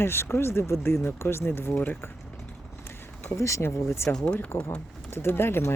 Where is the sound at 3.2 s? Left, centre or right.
Left.